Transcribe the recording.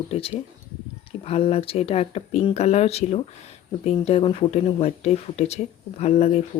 ফুটেছে, কি ভাল লাগছে। এটা একটা পিঙ্ক কালারও ছিল, পিঙ্কটা এখন ফুটেনি, হোয়াইটটাই ফুটেছে। খুব ভাল লাগে ফুল।